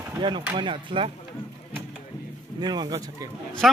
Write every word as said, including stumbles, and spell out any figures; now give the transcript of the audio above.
Ia nokmani atla. Nin wanggal chake.